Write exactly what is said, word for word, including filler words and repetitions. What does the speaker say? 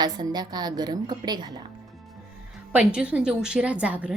संध्याकाळ गरम कपडे घाला. पंचवीस म्हणजे उशिरा जागरण.